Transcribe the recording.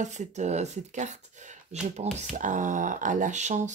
Cette carte, je pense à la chance.